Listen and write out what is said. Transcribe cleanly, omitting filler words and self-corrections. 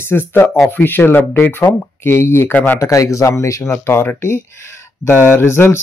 This is the official update from KEA, Karnataka Examination Authority. The results